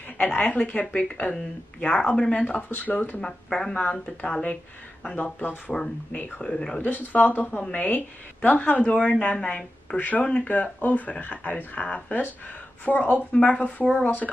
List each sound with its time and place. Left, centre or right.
0.2 s speech: left
2.4 s speech: left
3.4 s speech: centre
3.8 s speech: left
5.1 s speech: left
5.7 s speech: centre
6.8 s speech: left